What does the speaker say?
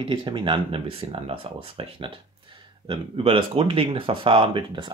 Die Determinanten ein bisschen anders ausrechnet. Über das grundlegende Verfahren bitte das